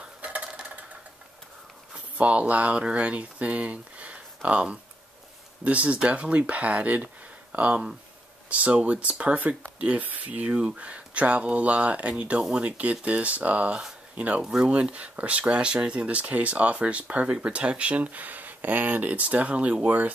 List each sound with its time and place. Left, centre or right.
0.0 s a sound: right
2.1 s speech: right
12.4 s speech: centre
12.6 s speech: right
14.4 s speech: centre
14.7 s speech: right